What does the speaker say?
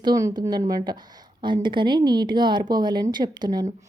ఉంటుందన్నమాట. అందుకనే నీట్గా ఆరిపోవాలని చెప్తున్నాను.